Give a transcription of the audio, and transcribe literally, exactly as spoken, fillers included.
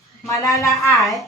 Malala I.